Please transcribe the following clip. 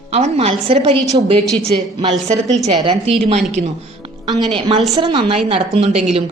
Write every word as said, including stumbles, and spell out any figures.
അവൻ മത്സര പരീക്ഷ ഉപേക്ഷിച്ച് മത്സരത്തിൽ ചേരാൻ തീരുമാനിക്കുന്നു. അങ്ങനെ മത്സരം നന്നായി നടക്കുന്നുണ്ടെങ്കിലും.